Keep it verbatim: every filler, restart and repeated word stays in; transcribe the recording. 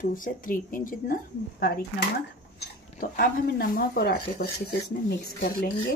To से three pinch जितना बारीक नमक। तो अब हमें नमक और आटे को अच्छे से इसमें मिक्स कर लेंगे।